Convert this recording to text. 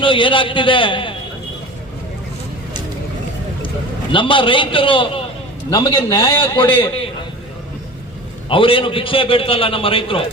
ಏನಾಗ್ತಿದೆ, ನಮ್ಮ ರೈತರು ನಮಗೆ ನ್ಯಾಯ ಕೊಡಿ, ಅವರೇನು ಭಿಕ್ಷೆ ಬೇಡ್ತಲ್ಲ ನಮ್ಮ ರೈತರು.